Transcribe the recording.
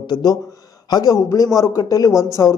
ಹಾಗೆ ಹುಬ್ಳಿ ಮಾರುಕಟ್ಟೆಯಲ್ಲಿ 1000.